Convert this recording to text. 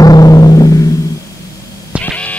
(no speech)